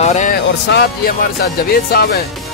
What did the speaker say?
आ रहे हैं और साथ ये हमारे साथ जावेद साहब हैं।